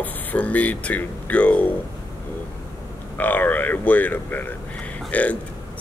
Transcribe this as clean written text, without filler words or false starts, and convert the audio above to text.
For me to go, all right, wait a minute. And